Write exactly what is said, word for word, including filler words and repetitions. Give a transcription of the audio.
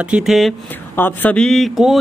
साथी थे। आप सभी को।